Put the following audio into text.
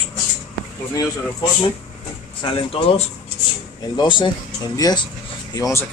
Tornillos de reinforcement, salen todos, el 12, el 10, y vamos a